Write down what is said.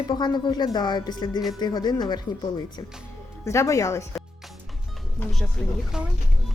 Погано виглядаю після 9 годин на верхній полиці. Зря боялась. Ми вже приїхали.